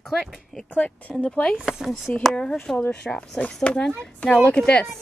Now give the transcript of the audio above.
Click. It clicked into place. And see, here are her shoulder straps, like still done. Now look at this.